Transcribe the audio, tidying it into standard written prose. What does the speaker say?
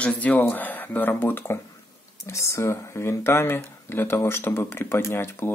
Сделал доработку с винтами для того, чтобы приподнять плошку.